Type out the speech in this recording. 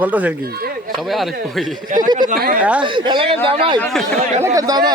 বলতেছেন কি? সবাই আরেক কই। হ্যাঁ, এলাকার জামাই, এলাকার জামাই।